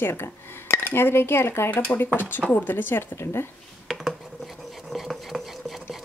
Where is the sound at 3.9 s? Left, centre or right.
Centre.